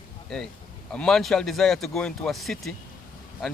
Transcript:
Hey, a man shall desire to go into a city and